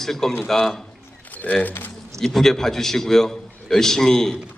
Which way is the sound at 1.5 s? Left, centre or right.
Left.